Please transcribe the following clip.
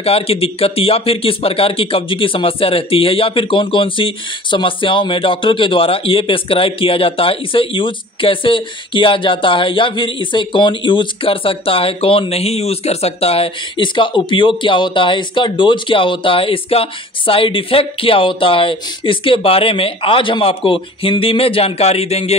प्रकार की दिक्कत या फिर किस प्रकार की कब्ज की समस्या रहती है या फिर कौन कौन सी समस्याओं में डॉक्टर के द्वारा ये प्रिस्क्राइब किया जाता है, इसे यूज कैसे किया जाता है या फिर इसे कौन यूज कर सकता है, कौन नहीं यूज़ कर सकता है, इसका उपयोग क्या होता है, इसका डोज क्या होता है, इसका साइड इफ़ेक्ट क्या होता है, इसके बारे में आज हम आपको हिंदी में जानकारी देंगे।